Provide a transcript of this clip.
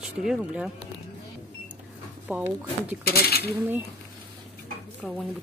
4 рубля. Паук декоративный. Кого-нибудь.